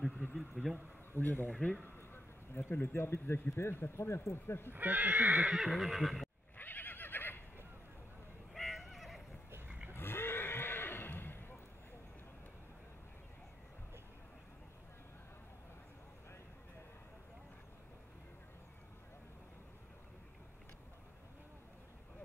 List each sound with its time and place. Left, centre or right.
0.3 s speech: centre
1.1 s speech: left
1.5 s speech: centre
2.0 s a sound: left
2.7 s speech: left
4.6 s speech: right
5.6 s neigh: centre
6.5 s neigh: left
8.5 s neigh: centre
9.9 s neigh: left